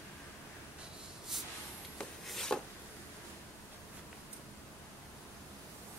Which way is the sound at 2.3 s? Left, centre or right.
Centre.